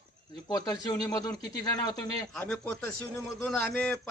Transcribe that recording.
म्हणजे कोतल शिवणीमधून किती जण आहोत तुम्ही? आम्ही कोतशिवनीमधून आम्ही.